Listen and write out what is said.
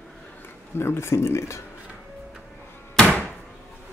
And everything you need.